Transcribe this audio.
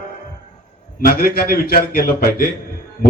नागरिकांनी विचार केला पाहिजे.